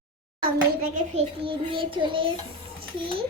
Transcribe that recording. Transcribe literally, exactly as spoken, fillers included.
আমি এটাকে ফেটিয়ে নিয়ে চলে এসেছি।